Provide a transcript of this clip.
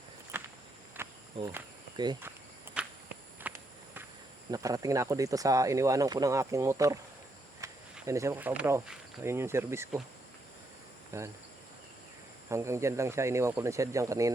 Oh, okay. Nakarating na ako dito sa iniwanan ko ng aking motor. Yan siya mga kaobra. Ayun yung service ko. Yan. Hanggang dyan lang siya. Iniwan ko lang siya dyan kanina.